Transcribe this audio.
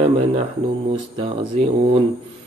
نحن مستهزئون.